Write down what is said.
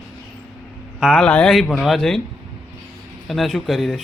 હાલ આયા હી ભણવા જઈને અને શું કરી રહે?